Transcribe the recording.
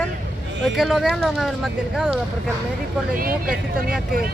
Hoy que lo vean lo van a ver más delgado, ¿verdad? Porque el médico le dijo que sí tenía que